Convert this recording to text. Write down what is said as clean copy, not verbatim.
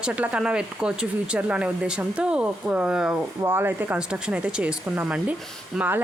చెట్ల కన్నా పెట్టుకోవచ్చు ఫ్యూచర్లో అనే ఉద్దేశంతో వాల్ అయితే కన్స్ట్రక్షన్ అయితే చేసుకున్నామండి. మా.